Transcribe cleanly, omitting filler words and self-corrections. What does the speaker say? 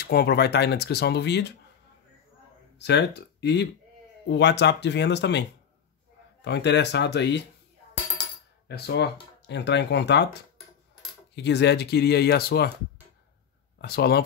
De compra vai estar aí na descrição do vídeo, certo? E o WhatsApp de vendas também. Então, interessados aí, é só entrar em contato. Que quiser adquirir aí a sua lâmpada.